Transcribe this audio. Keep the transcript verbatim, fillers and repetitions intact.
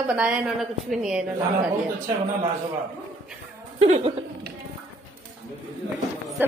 बनाया इन्होंने, कुछ भी नहीं है, इन्होंने खाना बहुत अच्छा बना, लाजवाब।